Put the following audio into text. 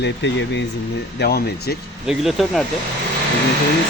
LPG benzinli devam edecek. Regülatör nerede? Regülatörümüz.